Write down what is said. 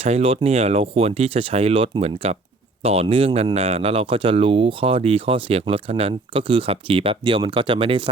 ช้รถเนี่ยเราควรที่จะใช้รถเหมือนกับต่อเนื่องนานๆ แล้วเราก็จะรู้ข้อดีข้อเสียของรถคันนั้น ก็คือขับขี่แป๊บเดียวมันก็จะไม่ได้